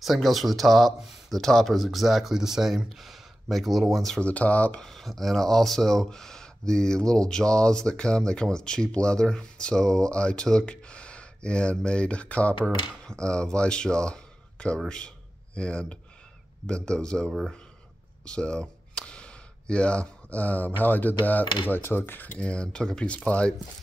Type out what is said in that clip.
Same goes for the top. The top is exactly the same. Make little ones for the top. And I also, the little jaws that come, they come with cheap leather. So I took and made copper vise jaw covers and bent those over. So yeah, how I did that is I took a piece of pipe.